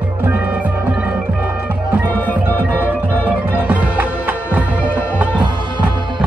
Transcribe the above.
(no speech)